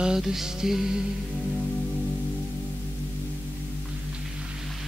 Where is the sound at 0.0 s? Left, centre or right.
Centre.